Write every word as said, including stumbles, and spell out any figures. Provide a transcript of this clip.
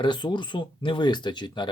Ресурсу не вистачить на.